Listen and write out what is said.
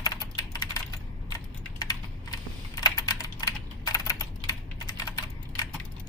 (no speech)